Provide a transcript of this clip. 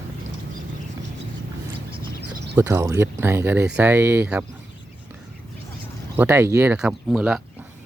ผู้เฒ่าเฮ็ดให้ก็ได้ใส่ครับ ก็ได้เยอะนะครับมื้อละ